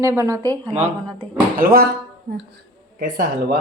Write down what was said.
नाही बनवते, हलवा मग? बनवते. हलवा? कैसा हलवा?